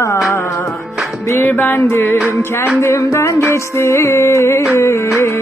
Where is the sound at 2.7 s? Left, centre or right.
Left.